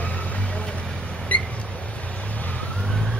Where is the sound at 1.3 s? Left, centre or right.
Left.